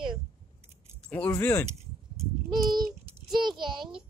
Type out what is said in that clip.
What we're reviewing? Me digging.